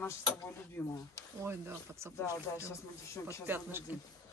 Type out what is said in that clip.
Наша с тобой любимая. Ой, да, под сапожки. Да, сейчас мы, девчонки, под пятнышки.